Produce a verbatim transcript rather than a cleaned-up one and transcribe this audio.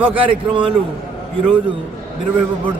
కార్యక్రమాలు ఈరోజు నిర్వహింపబడుతున్నాయి.